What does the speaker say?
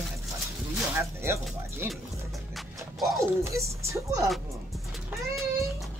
You don't have to ever watch any of it. Whoa, it's two of them. Hey.